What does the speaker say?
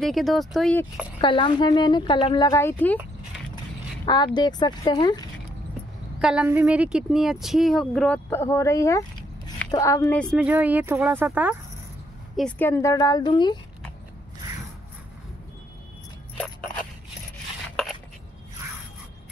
देखिए दोस्तों, ये कलम है, मैंने कलम लगाई थी, आप देख सकते हैं कलम भी मेरी कितनी अच्छी ग्रोथ हो रही है। तो अब मैं इसमें जो ये थोड़ा सा था इसके अंदर डाल दूंगी।